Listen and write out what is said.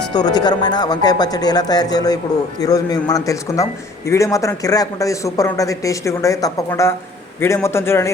రుచికరమైన వంకాయ పచ్చడి ఎలా తయారు చేయాలో ఇప్పుడు ఈరోజు మనం తెలుసుకుందాం. ఈ వీడియో మాత్రం కిర్రాక్ ఉంటుంది, సూపర్ ఉంటుంది, టేస్టీగా ఉంటుంది. తప్పకుండా వీడియో మొత్తం చూడండి.